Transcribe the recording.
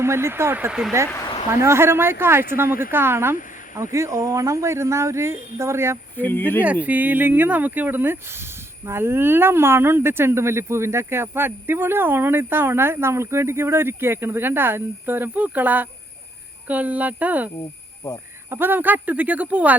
മല്ലിത്തോട്ടത്തിന്റെ മനോഹരമായ കാഴ്ച നമുക്ക് കാണാം. നമുക്ക് ഓണം വരുന്ന ഒരു എന്താ പറയാ, എന്ത് ഫീലിങ് നമുക്ക് ഇവിടുന്ന്. നല്ല മണമുണ്ട് ചെണ്ടുമല്ലിപ്പൂവിന്റെ ഒക്കെ. അപ്പൊ അടിപൊളി ഓണമാണ് ഇത്തവണ നമ്മൾക്ക് വേണ്ടി ഇവിടെ ഒരുക്കിയേക്കണത്. കണ്ട എന്തോരം പൂക്കളാ, കൊള്ളാട്ടോ. സൂപ്പർ. അപ്പൊ നമുക്ക് അറ്റത്തേക്കൊക്കെ പോവാ.